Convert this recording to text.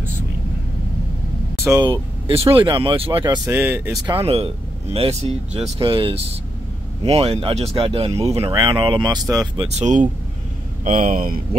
Sweet. So it's really not much. Like I said, it's kind of messy just because, one, I just got done moving around all of my stuff, but two, what